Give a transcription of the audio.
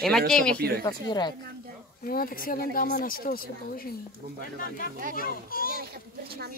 Hej, Matěj, mě chybí papírek. No, tak si ho vem tamhle na stůl, jsou položený.